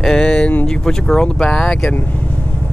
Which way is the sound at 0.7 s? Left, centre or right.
Centre.